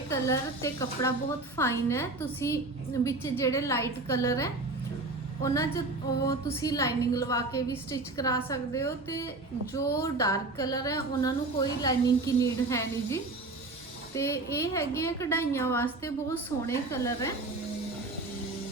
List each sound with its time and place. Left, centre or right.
0.1 s a woman's voice: centre